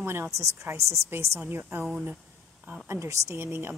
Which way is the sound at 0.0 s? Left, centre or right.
Right.